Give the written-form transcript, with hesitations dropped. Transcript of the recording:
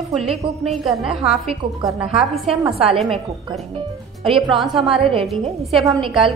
Fully cook नहीं करना है, हाफ ही कुक करना है। हाफ इसे हम मसाले में कुक करेंगे। और ये प्रॉन्स हमारे रेडी है, इसे अब हम निकाल।